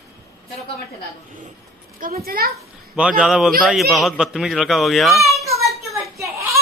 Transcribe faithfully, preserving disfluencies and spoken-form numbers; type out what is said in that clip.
चलो कमर चला दो, कमर चला। बहुत ज्यादा बोलता है ये, बहुत बदतमीज लड़का हो गया। कमर के बच्चे।